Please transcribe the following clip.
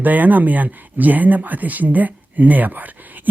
Dayanamayan cehennem ateşinde ne yapar?